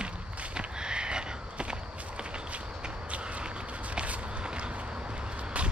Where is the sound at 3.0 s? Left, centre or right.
Right.